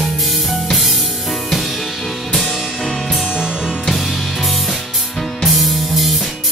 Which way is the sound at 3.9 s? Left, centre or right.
Centre.